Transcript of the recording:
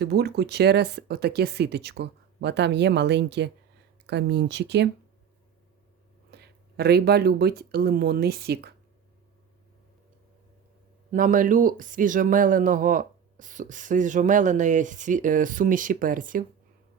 Цибульку через отаке ситечко, бо там є маленькі камінчики. Риба любить лимонний сік. Намелю свіжомеленої суміші перців.